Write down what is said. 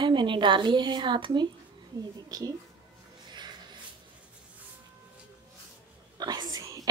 मैंने डाल लिया है हाथ में, ये देखिए ऐसे।